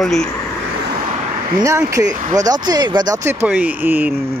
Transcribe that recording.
Lì. Neanche, guardate, guardate poi.